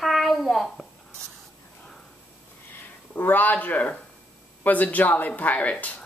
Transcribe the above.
Pirate. Roger was a jolly pirate.